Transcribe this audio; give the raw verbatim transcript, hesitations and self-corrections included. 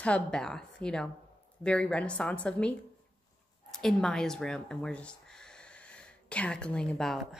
Tub bath, you know, very Renaissance of me, in Maya's room, and we're just cackling about.